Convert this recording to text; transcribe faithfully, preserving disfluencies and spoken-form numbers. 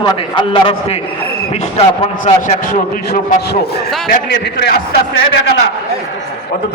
আল্লাহর হস্তে বিশটা, পঞ্চাশ, একশো, দুইশো, পাঁচশো ব্যাগ নিয়ে ভিতরে আস্তে আস্তে, এ ব্যাগালা। অত।